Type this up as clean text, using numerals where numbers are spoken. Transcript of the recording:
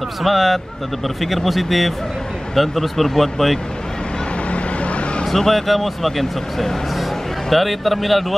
Tetap semangat, tetap berpikir positif, dan terus berbuat baik supaya kamu semakin sukses. Dari Terminal 2.